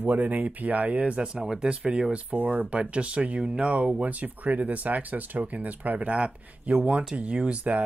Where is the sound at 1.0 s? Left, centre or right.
Right.